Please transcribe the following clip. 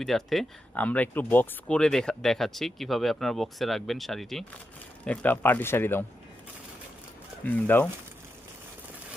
সুবিধার্থে আমরা একটু বক্স করে দেখাচ্ছি কিভাবে আপনারা বক্সে রাখবেন শাড়িটি। একটা পার্টি শাড়ি দাও, দাও।